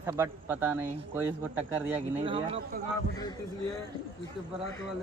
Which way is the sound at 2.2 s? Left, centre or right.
Centre.